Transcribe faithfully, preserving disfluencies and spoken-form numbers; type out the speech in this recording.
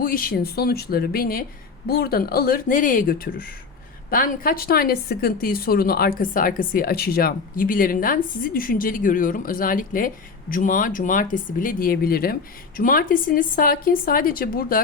Bu işin sonuçları beni buradan alır nereye götürür? Ben kaç tane sıkıntıyı, sorunu arkası arkasıya açacağım gibilerinden sizi düşünceli görüyorum. Özellikle cuma, cumartesi bile diyebilirim. Cumartesiniz sakin, sadece burada.